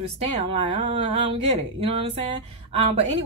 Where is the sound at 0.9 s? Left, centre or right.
Centre.